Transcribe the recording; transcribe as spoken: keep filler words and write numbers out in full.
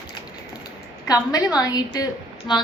കമ്മൽ വാങ്ങിയിട്ട്.